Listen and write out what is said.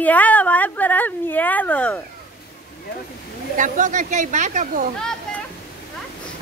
Miedo, vaya, pero es miedo. Tampoco es que hay vaca, vos. No, pero... ¿Ah?